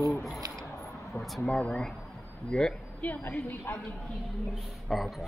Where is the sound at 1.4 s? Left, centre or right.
Centre.